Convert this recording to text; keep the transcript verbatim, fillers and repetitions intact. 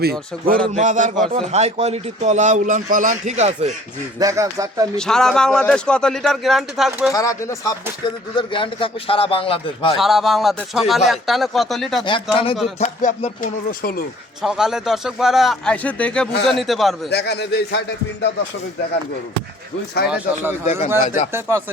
দর্শক ভাইরা গরুর মাজার গঠন, দেখতেই পারছেন। হাই কোয়ালিটি তলা, উলান পালান ঠিক আছে। দেখান চারটা নিপুল সারা চার বাংলাদেশ কত লিটার গ্যারান্টি থাকবে? সারা দিনে ছাব্বিশ কেজি দুধের গ্যারান্টি থাকবে সারা বাংলাদেশ ভাই। সারা বাংলাদেশ। সকালে ভাই। একটানে কত লিটার দুধ দহন এক টানে দুধ করেন? থাকবে আপনার পনেরো ষোলো। সকালে দর্শক ভাইরা এসে দেখে বুঝে নিতে পারবে। দেখান এই যে এই সাইডে তিনটা দর্শকের দেখান গরু, দুই সাইডে দর্শকের দেখান ভাই, যা। দেখতেই পারছেন।